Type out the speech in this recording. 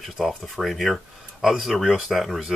Just off the frame here. This is a rheostat and resistor.